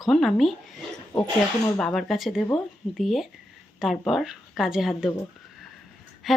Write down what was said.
এখন আমি ওকে এখন ওর বাবার কাছে দেব, দিয়ে তারপর কাজে হাত দেবো।